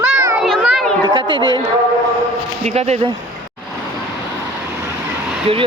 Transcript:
Mario, Mario. Dikkat edin. Dikkat edin. Görüyor.